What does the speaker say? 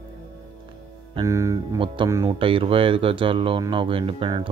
And మొత్తం 125 గజాల్లో ఉన్న ఒక ఇండిపెండెంట్.